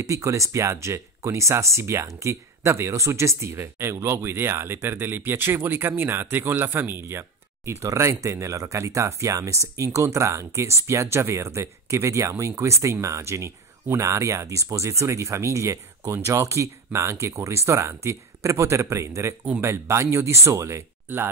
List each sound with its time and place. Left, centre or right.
0.0 s speech: right